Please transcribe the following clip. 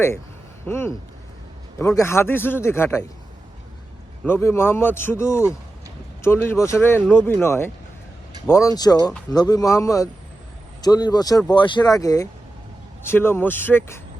এমনকি হাদিসও যদি ঘাটাই, নবী মোহাম্মদ শুধু 40 বছরের নবী নয়, বরঞ্চ নবী মোহাম্মদ 40 বছর বয়সের আগে ছিল মুশরিক।